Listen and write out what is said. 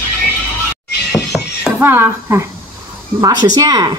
开饭了，看马齿苋。